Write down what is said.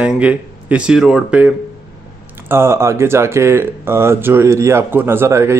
आएंगे। इसी रोड पे आगे जाके जो एरिया आपको नज़र आएगा।